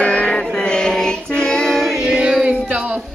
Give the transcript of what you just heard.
Birthday to you.